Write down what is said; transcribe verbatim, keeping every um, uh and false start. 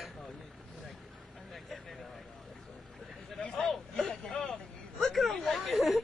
Oh, you, you're not getting. I'm not getting anything. No, no, that's over. Is it? A, oh, oh. Look at him.